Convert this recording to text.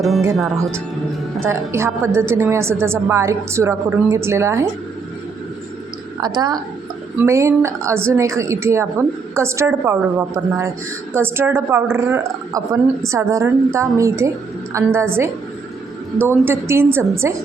करून घेणार आहोत. आता ह्या पद्धतीने मी असं त्याचा बारीक चुरा करून घेतलेला आहे. आता मेन अजून एक इथे आपण कस्टर्ड पावडर वापरणार आहे. कस्टर्ड पावडर आपण साधारणतः मी इथे अंदाजे 2 ते 3 चमचे.